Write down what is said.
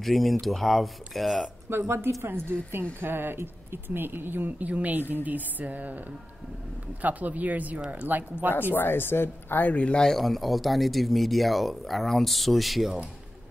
Dreaming to have. But what difference do you think you made in these couple of years? You're like, what is? That's why I said I rely on alternative media around social.